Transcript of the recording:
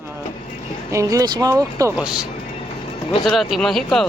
ઇંગ્લિશમાં ઓક્ટોપસ, ગુજરાતીમાં હિકાવ.